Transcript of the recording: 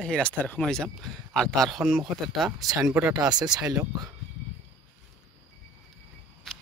সেই ৰাস্তাৰে সোমাই যাম। আৰু তাৰ সন্মুখত এটা চাইনবোৰ্ড এটা আছে, চাই লওক।